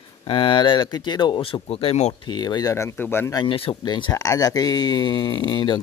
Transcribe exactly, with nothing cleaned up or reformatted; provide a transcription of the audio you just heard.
À, đây là cái chế độ sục của cây một, thì bây giờ đang tư vấn anh ấy sục để anh xả ra cái đường.